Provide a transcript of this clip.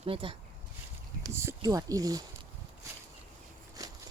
แม่จ้ะ สุดยอดอีหลี